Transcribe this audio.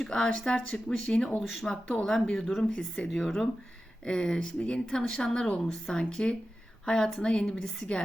Ağaçlar çıkmış, yeni oluşmakta olan bir durum hissediyorum. Şimdi yeni tanışanlar olmuş sanki. Hayatına yeni birisi gelmiş.